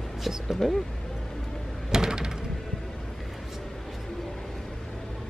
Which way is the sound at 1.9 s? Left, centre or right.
Right.